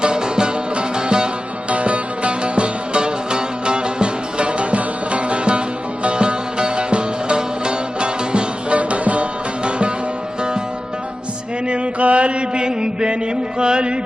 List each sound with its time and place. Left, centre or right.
0.0 s music: right
1.7 s music: right
9.6 s music: right
11.7 s mantra: right
13.6 s music: right